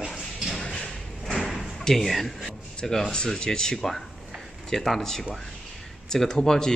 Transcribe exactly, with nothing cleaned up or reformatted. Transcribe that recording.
电源，这个是接气管，接大的气管。这个脱泡机。